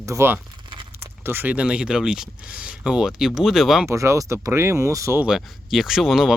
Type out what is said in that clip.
2. То, що йде на гідравлічне. Вот. І буде вам, пожалуйста, примусове, якщо воно вам.